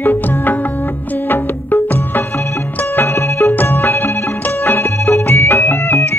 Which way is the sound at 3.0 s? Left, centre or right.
Left.